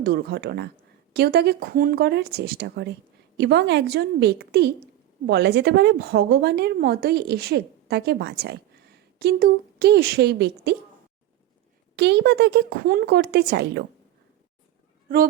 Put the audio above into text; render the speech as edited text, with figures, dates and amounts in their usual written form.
দুর্ঘটনা, কেউ তাকে খুন করার চেষ্টা করে এবং একজন ব্যক্তি বলা যেতে পারে ভগবানের মতোই এসে তাকে বাঁচায়। কিন্তু কে সেই ব্যক্তি? কেই বা তাকে খুন করতে চাইল?